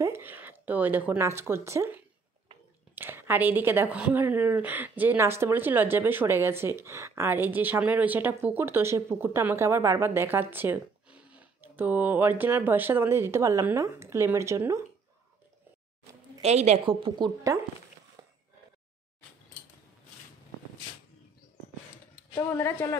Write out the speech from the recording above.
তো ওই দেখো নাচ করছে। আর এদিকে দেখো আমার যে নাচতে বলেছি লজ্জা পেয়ে সরে গেছে। আর এই যে সামনে রয়েছে একটা পুকুর, তো সেই পুকুরটা আমাকে আবার বারবার দেখাচ্ছে। তো অরিজিনাল ভয়েসটা তোমাদের দিতে পারলাম না ক্লেমের জন্য। এই দেখো পুকুরটা। তো বন্ধুরা চলো।